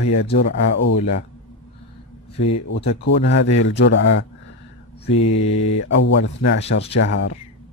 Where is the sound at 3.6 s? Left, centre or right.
Left.